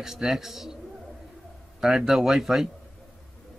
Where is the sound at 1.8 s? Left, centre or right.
Centre.